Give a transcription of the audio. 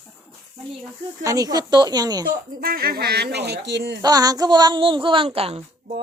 มันนี่ก็คือเครื่อง อันนี้คือโต๊ะหยังเนี่ย โต๊ะบ้างอาหารไม่ให้กิน โต๊ะอาหารคือบ่วางมุมคือวางกลาง